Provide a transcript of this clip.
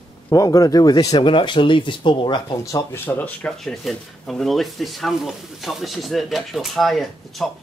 What I'm going to do with this, I'm going to actually leave this bubble wrap on top just so I don't scratch anything. I'm going to lift this handle up at the top. This is the actual higher, the top.